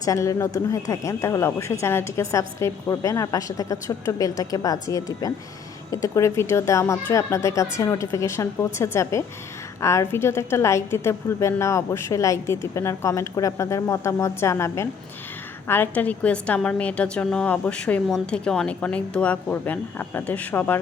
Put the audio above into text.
চ্যানেলে নতুন হয়ে থাকেন তাহলে অবশ্যই চ্যানেলটিকে সাবস্ক্রাইব করবেন আর পাশে থাকা ছোট্ট বেলটাকে বাজিয়ে দিবেন। এতে করে ভিডিও দেওয়া মাত্রই আপনাদের কাছে নোটিফিকেশান পৌঁছে যাবে। আর ভিডিওতে একটা লাইক দিতে ভুলবেন না, অবশ্যই লাইক দিয়ে দিবেন আর কমেন্ট করে আপনাদের মতামত জানাবেন। আর একটা রিকোয়েস্ট, আমার মেয়েটার জন্য অবশ্যই মন থেকে অনেক অনেক দোয়া করবেন। আপনাদের সবার।